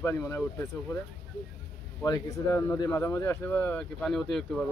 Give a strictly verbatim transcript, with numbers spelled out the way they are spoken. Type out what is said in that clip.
পানি মনে হয় উঠতেছে উপরে, পরে কিছুটা নদীর মাঝামাঝি আসলে বা কি পানি অতিরিক্তভাবে।